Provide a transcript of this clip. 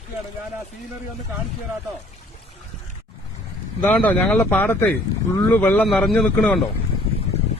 ഞാൻ ആ സീനറി ഒന്ന് കാണിച്ചു തരാട്ടോ. ഇതാണ്ടോ ഞങ്ങളുടെ പാടത്തെ ഫുള്ള് വെള്ളം നിറഞ്ഞു നിൽക്കണ കണ്ടോ.